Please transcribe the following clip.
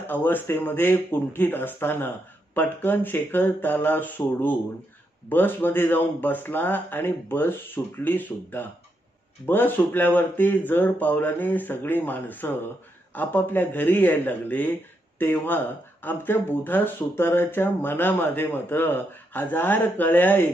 अवस्थेमध्ये कुंठित असताना पटकन शेखर त्याला सोडून बसमध्ये जाऊन बसला आणि बस सुटली सुद्धा. बस सुटल्यावरती जड पावलाने सगळी माणसं आपापल्या घरी यायला लागली. तेव्हा आमच्या बुधा सुताराच्या मनामध्ये मात्र हजार कळ्या.